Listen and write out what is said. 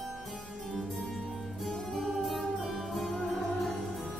(no speech)